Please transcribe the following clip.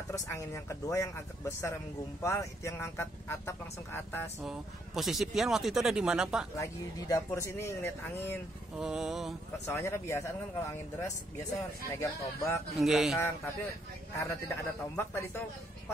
Terus angin yang kedua yang agak besar yang menggumpal itu yang ngangkat atap langsung ke atas. Oh, posisi pian waktu itu ada di mana, Pak? Lagi di dapur sini ngeliat angin. Oh. Soalnya kebiasaan kan kalau angin deras biasa megang tombak di belakang, tapi karena tidak ada tombak tadi tuh.